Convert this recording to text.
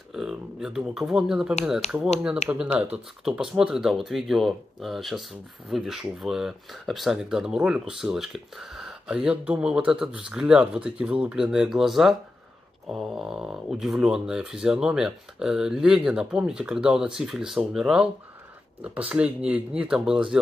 Я думаю, кого он мне напоминает, кого он мне напоминает. Вот кто посмотрит, да, вот видео сейчас вывешу в описании к данному ролику ссылочки. А я думаю, вот этот взгляд, вот эти вылупленные глаза, удивленная физиономия Ленина, помните, когда он от сифилиса умирал, последние дни там было сделано.